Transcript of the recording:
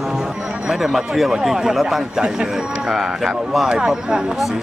ไม่ได้มาเที่ยวจริงๆแล้วตั้งใจเลย จะมาไหว้พ่อปู่ศรี